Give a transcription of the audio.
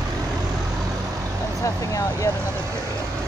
And toughing out yet another period.